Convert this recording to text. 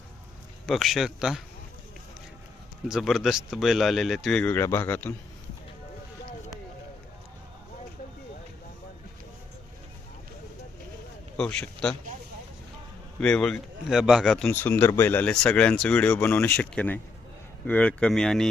बघू शकता, जबरदस्त बैल आलेले आहेत वेगवेगळ्या भागातून. पाहू शकता, वेगवेगळ्या भागातून सुंदर बैल आले. सगळ्यांचं व्हिडिओ बनवणे शक्य नाही, वेळ कमी आणि.